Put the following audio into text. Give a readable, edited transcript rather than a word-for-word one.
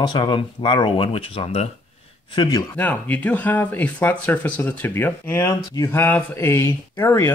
Also have a lateral one, which is on the fibula. Now, you do have a flat surface of the tibia, and you have a area.